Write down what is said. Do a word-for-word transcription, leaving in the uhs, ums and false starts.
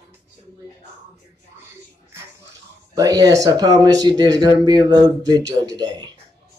But yes, I promise you there's gonna be a road video today.